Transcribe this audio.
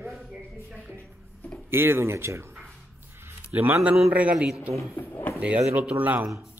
Mire, doña Chelo, le mandan un regalito de allá del otro lado.